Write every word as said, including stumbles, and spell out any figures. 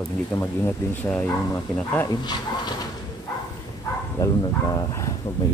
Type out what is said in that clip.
Pag hindi ka mag-ingat din sa iyong mga kinakain, lalo na ka pag may